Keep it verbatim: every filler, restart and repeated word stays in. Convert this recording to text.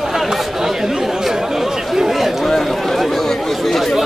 Bueno,